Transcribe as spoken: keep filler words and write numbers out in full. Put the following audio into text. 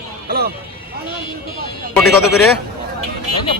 কোটি কত করে?